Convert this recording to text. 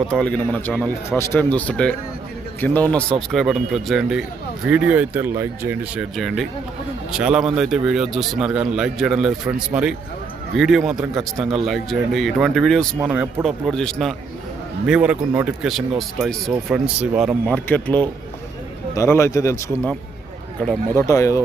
కొత్త వాళ్ళకి మన channel first time చూస్తుంటే కింద ఉన్న subscribe button press చేయండి. వీడియో అయితే లైక్ చేయండి, షేర్ చేయండి. చాలామంది అయితే వీడియోస్ చూస్తున్నారు కానీ లైక్ చేయడం లేదు ఫ్రెండ్స్. మరి వీడియో మాత్రం ఖచ్చితంగా లైక్ చేయండి. ఇటువంటి వీడియోస్ మనం ఎప్పుడు అప్లోడ్ చేసినా మీ వరకు నోటిఫికేషన్గా వస్తాయి. సో ఫ్రెండ్స్, ఈ వారం మార్కెట్లో ధరలు అయితే తెలుసుకుందాం. ఇక్కడ మొదట ఏదో.